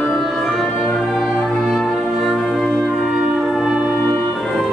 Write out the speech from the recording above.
(no speech)